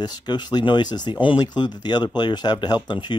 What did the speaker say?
This ghostly noise is the only clue that the other players have to help them choose.